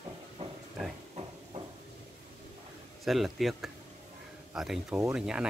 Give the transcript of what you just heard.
Đây. Rất là tiếc. Ở thành phố này nhãn này.